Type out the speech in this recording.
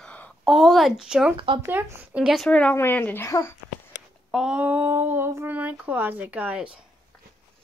All that junk up there, and guess where it all landed? All over my closet, guys.